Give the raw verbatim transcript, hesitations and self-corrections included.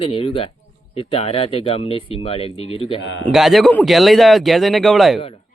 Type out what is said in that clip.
એરું ગા એ તારા તે ગામને સીમાડે એક દી ગીરું ગા. ગાજે કો હું ઘેર લઈ જાય, ઘેર જઈને ગવડાયો.